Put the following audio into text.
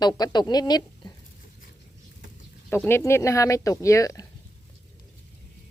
ตกก็ตกนิดๆ ตกนิดๆนะคะ ไม่ตกเยอะ